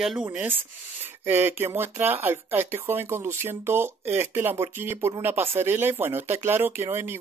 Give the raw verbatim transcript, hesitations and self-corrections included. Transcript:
Lunes, eh, que muestra al, a este joven conduciendo este Lamborghini por una pasarela. Y bueno, está claro que no es ningún